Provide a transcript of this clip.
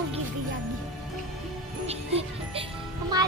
गिर गई आधी। हमारे।